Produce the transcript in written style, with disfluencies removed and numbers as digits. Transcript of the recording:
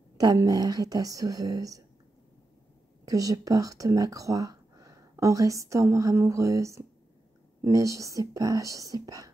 Ta mère et ta sauveuse, que je porte ma croix en restant amoureuse, mais je sais pas, je sais pas.